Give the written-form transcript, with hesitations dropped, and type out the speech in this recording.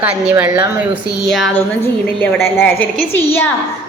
കഞ്ഞിവെള്ളം യൂസ് ചെയ്യുക, അതൊന്നും ചെയ്യണില്ല ഇവിടെ അല്ലേ? ശരിക്കും ചെയ്യാം.